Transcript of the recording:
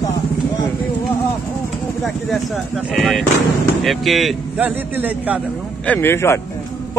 Aqui dessa É porque... 10 litros de leite cada, viu? É mesmo, Jairo. É.